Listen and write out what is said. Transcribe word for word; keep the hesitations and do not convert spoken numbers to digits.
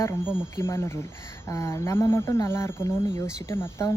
ரொம்ப முக்கியமான ரூல். நம்ம மட்டும் நல்லா இருக்கணும்னு யோசிச்சுட்டு மற்றவங்க.